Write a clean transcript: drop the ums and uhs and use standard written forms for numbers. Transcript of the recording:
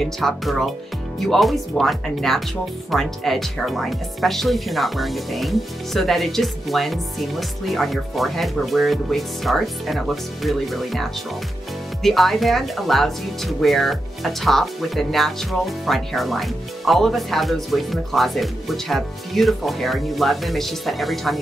In Top Girl, you always want a natural front edge hairline, especially if you're not wearing a bang, so that it just blends seamlessly on your forehead where the wig starts and it looks really, really natural. The iBand allows you to wear a top with a natural front hairline. All of us have those wigs in the closet which have beautiful hair and you love them. It's just that every time you